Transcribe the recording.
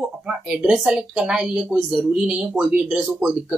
अपना address select करना है, ये कोई जरूरी नहीं है, कोई भी एड्रेस हो कोई दिक्कत।